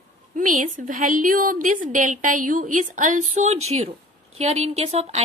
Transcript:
Means value of this delta U is also 0. Here in case of